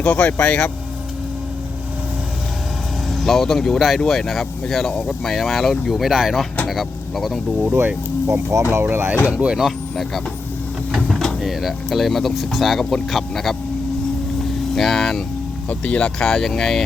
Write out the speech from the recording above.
ค่อยๆไปครับ เราต้องอยู่ได้ด้วยนะครับ ไม่ใช่เราออกรถใหม่มาแล้วอยู่ไม่ได้เนาะนะครับ เราก็ต้องดูด้วยความพร้อมเราหลายๆเรื่องด้วยเนาะนะครับ นี่แหละก็เลยมาต้องศึกษากับคนขับนะครับ งานเขาตีราคายังไง